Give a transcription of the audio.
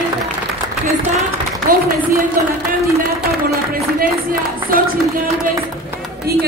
Que está ofreciendo la candidata por la presidencia, Xóchitl Gálvez, y que